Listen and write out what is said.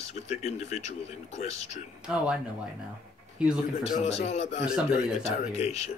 With the individual in question. Oh, I know why now. He was looking for somebody. There's somebody that's out here.